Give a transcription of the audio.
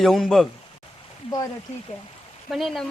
येऊन बघ. बरं, ठीक आहे, पण हे.